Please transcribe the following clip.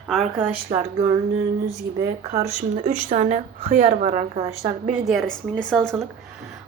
Arkadaşlar, gördüğünüz gibi karşımda 3 tane hıyar var arkadaşlar. Bir diğer ismiyle salatalık.